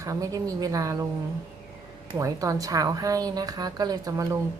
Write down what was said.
คะไม่ได้มีเวลาลง หวยตอนเช้าให้นะคะ ก็เลยจะมาลง